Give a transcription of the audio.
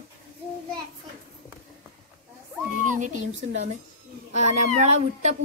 ലീഗിന്റെ ടീംസ് ഉണ്ടാന്ന്. നമ്മളെ വിട്ട.